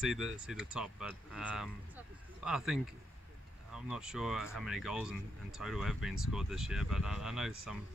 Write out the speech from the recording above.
See the top, but I think I'm not sure how many goals in total have been scored this year, but I know some.